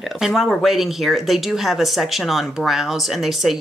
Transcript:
And while we're waiting here, they do have a section on brows, and they say